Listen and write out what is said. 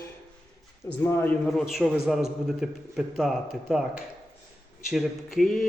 Знаю, народ, що ви зараз будете питати. Так, черепки.